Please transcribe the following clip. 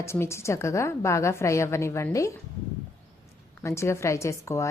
పచ్చిమిర్చి చక్కగా బాగా ఫ్రై అవ్వనివ్వండి. మంచిగా ఫ్రై చేసుకోవాలి.